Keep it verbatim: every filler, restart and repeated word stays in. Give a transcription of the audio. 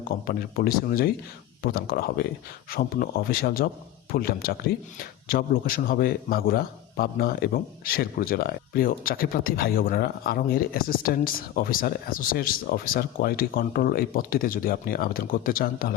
কোম্পানির পলিসি অনুযায়ী প্রদান করা হবে। সম্পূর্ণ official job, full time চাকরি। জব লোকেশন হবে মাগুরা, পাবনা এবং শেরপুর জেলায়। প্রিয় চাকরিপ্রার্থী ভাই ও বোনেরা, আড়ংয়ের Assistant Officer, Associates Officer Quality Control এই পদটিতে যদি আপনি আবেদন করতে চান, তাহলে।